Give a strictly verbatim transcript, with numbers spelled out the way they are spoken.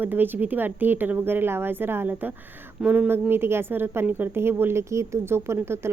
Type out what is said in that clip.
वदवायची भीती वाटते, हीटर वगैरे लावायचं राहिलं तर, म्हणून मग मी ते गॅसवरच पाणी करते. हे बोलले की तू जोपर्यंत.